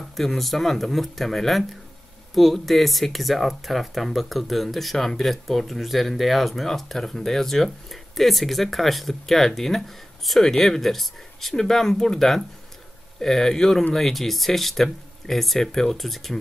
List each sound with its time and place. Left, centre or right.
0.1 s speech: centre